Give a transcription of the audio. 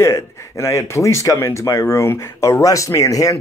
And I had police come into my room, arrest me, and hand.